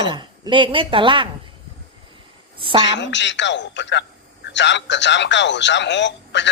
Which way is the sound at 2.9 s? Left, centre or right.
Left.